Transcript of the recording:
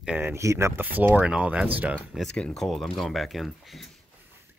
And heating up the floor and all that stuff. It's getting cold. I'm going back in.